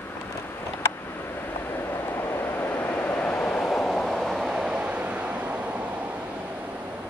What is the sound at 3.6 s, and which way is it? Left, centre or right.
Vehicle, centre.